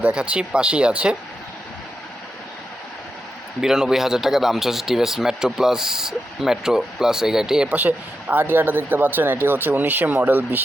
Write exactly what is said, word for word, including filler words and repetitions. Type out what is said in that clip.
দেখাচ্ছি, পাশেই আছে। বিরানব্বই হাজার টাকা দাম চলছে TVS metro plus metro plus এই গাড়িটি। এর পাশে আরটিআরটা দেখতে পাচ্ছেন, এটি হচ্ছে উনিশে মডেল, বিশ।